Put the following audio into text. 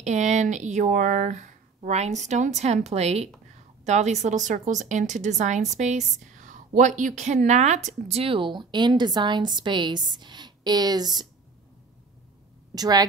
In your rhinestone template with all these little circles into Design Space, what you cannot do in Design Space is drag.